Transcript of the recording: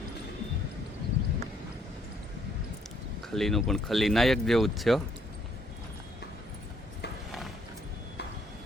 ખલીનું પણ ખલી નાયક જેવું જ છે હો.